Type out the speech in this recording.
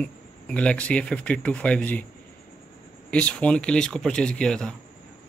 Galaxy A52 5G। इस phone के लिए इसको परचेज़ किया था।